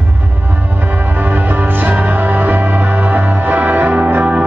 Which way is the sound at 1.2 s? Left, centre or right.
Right.